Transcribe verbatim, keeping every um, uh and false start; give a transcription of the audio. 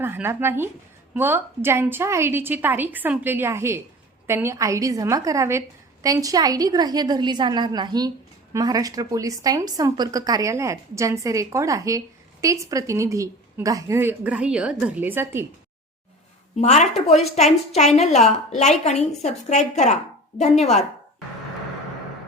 राहणार नाही व ज्यांच्या आय डीची तारीख संपलेली आहे त्यांनी I D जमा करावेत, त्यांची I D ग्राह्य धरली जाणार नाही. महाराष्ट्र पोलीस टाइम्स संपर्क कार्यालयात ज्यांचे रेकॉर्ड आहे तेच प्रतिनिधी ग्राह्य ग्राह्य धरले जातील. महाराष्ट्र पोलीस टाइम्स चॅनलला लाईक आणि सबस्क्राईब करा. धन्यवाद.